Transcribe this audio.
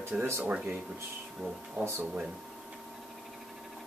To this OR gate, which will also win.